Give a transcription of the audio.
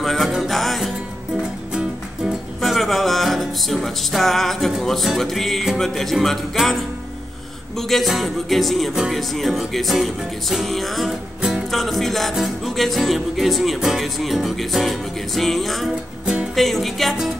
Maior gandaia. Vai pra balada com seu batistaca, com a sua tribo até de madrugada. Burguesinha, burguesinha, burguesinha, burguesinha, burguesinha. Tá no filé, burguesinha, burguesinha, burguesinha, burguesinha, burguesinha. Tem o que quer.